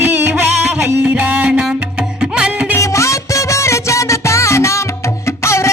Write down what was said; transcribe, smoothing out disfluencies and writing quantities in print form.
ಜೀವ ಹೈರಾಣ, ಮಂದಿ ಮಾತು ಬರ ಚಂದ ತಾನ. ಅವ್ರ.